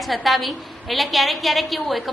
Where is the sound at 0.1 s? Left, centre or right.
Centre.